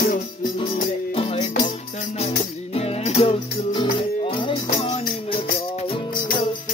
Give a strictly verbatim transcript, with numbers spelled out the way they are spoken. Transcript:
अहै डक्टर न इन्जिनियर, अहै बनिन जाऊ।